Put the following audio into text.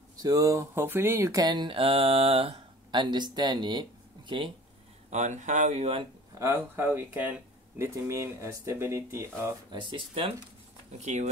So hopefully you can understand it, okay, on how we can determine a stability of a system. Okay.